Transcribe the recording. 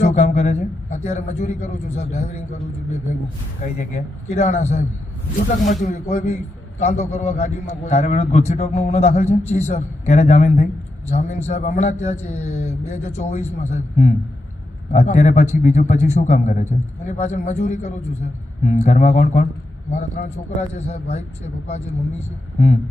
શું કામ કરે છે? અત્યારે મજૂરી કરું છું સાહેબ, ડ્રાઇવિંગ કરું છું બે ભેગું. કઈ જગ્યાએ? કિરાણા સાહેબ, છૂટક મજૂરી, કોઈ બી કાંધો કરવા ગાડીમાં કોઈ. તારે વિરુદ્ધ ગુજસીટોકનો ગુનો દાખલ છે? જી સર. ક્યારે જામીન થઈ? જામીન સાહેબ હમણાં જ થયા છે 2024માં સાહેબ. અત્યારે પછી બીજું પછી શું કામ કરે છે? એની પાછળ મજૂરી કરું છું સાહેબ. ઘરમાં કોણ કોણ? મારા ત્રણ છોકરા છે સાહેબ, વાઈફ છે, પપ્પા છે, મમ્મી છે.